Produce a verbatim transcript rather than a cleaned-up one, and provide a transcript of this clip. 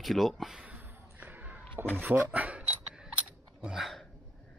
Kilos. Encore une fois. Voilà.